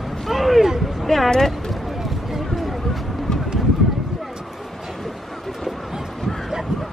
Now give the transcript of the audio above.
Det er det.